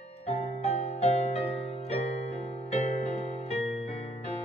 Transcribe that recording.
(no speech)